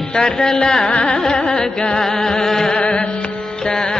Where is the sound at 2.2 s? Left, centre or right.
Left.